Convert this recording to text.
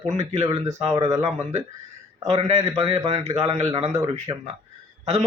பொண்ணு கீழே விழுந்து சாவுறதெல்லாம் வந்து 2017-18 காலங்கள் நடந்த ஒரு விஷயம்தான். அது.